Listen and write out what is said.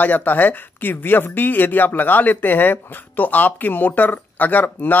जाता है कि VFD यदि आप लगा लेते हैं तो आपकी मोटर अगर ना।